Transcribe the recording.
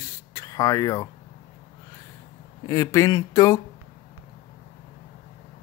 Tile. E pinto.